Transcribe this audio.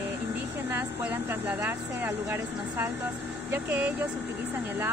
Indígenas puedan trasladarse a lugares más altos, ya que ellos utilizan el